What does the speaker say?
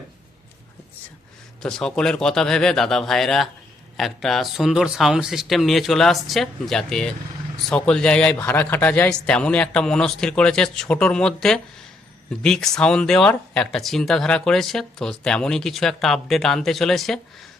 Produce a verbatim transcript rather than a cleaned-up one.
আচ্ছা, তো সকলের কথা ভেবে দাদা ভাইরা একটা সুন্দর সাউন্ড সিস্টেম নিয়ে চলে আসছে, যাতে সকল জায়গায় ভাড়া খাটা যায়, তেমনই একটা মনস্থির করেছে। ছোটোর মধ্যে বিগ সাউন্ড দেওয়ার একটা চিন্তাধারা করেছে, তো তেমনই কিছু একটা আপডেট আনতে চলেছে।